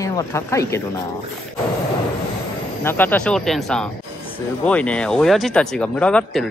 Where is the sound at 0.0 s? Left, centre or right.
Centre.